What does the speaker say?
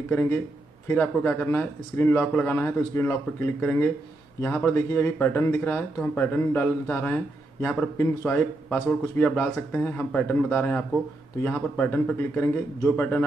करेंगे। फिर आपको क्या करना है, स्क्रीन लॉक लगाना है तो स्क्रीन लॉक पर क्लिक करेंगे। यहाँ पर देखिए अभी पैटर्न दिख रहा है तो हम पैटर्न डालना चाह रहे हैं। यहाँ पर pin, swipe, password कुछ भी आप डाल सकते हैं, हम पैटर्न बता रहे हैं आपको। तो यहाँ पर पैटर्न पर क्लिक करेंगे, जो पैटर्न।